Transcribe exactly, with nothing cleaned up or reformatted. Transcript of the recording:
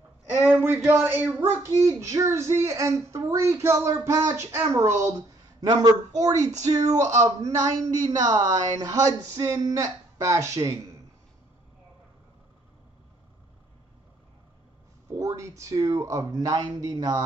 And we've got a rookie jersey and three-color patch emerald, numbered forty-two of ninety-nine, Hudson Fasching. forty-two of ninety-nine.